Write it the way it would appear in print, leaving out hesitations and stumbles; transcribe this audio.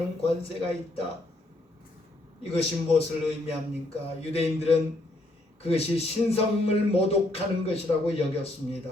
권세가 있다. 이것이 무엇을 의미합니까? 유대인들은 그것이 신성을 모독하는 것이라고 여겼습니다.